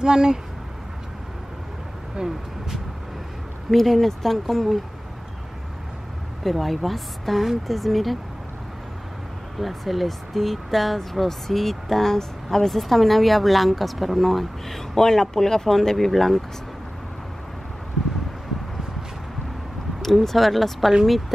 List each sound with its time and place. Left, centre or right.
0.0 s speech: right
2.2 s speech: right
3.7 s speech: centre
6.4 s a woman's voice: centre
9.6 s a woman's voice: centre
20.2 s a woman's voice: centre